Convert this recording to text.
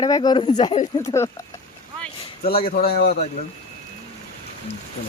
करून जाईल तो. चला की थोडा वेळात ऐकलं. चला.